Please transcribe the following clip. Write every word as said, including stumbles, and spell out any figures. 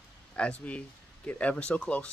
As we get ever so close.